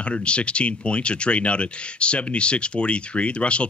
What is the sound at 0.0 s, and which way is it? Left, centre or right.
Speech, left.